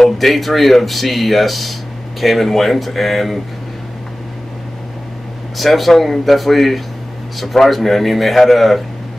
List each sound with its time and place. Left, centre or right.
0.0 s speech: centre
5.6 s speech: centre